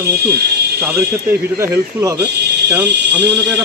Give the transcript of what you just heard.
নতুন তাদের ক্ষেত্রে এই ভিডিওটা হেল্পফুল হবে, কারণ আমি মনে করি একটা।